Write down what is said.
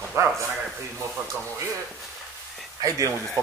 Comes out. Then I gotta pay the motherfucker come over here. I ain't dealing with this.